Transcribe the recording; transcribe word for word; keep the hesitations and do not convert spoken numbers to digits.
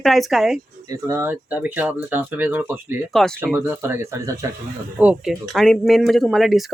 Price काय आहे? हे थोडा त्यापेक्षा आपलं ट्रान्सफर थोडं कॉस्टली आहे. कॉस्टली. शंभर रुपयाचा फरक आहे, साडेसातशे आठशे मध्ये. ओके, आणि मेन म्हणजे तुम्हाला डिस्काउंट.